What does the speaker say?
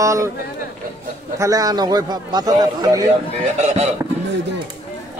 Thale anogoi batate pani. Nei do.